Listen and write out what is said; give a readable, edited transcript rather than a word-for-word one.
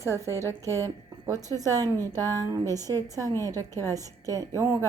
쳐서 이렇게 고추장이랑 매실청에 이렇게 맛있게 용어가.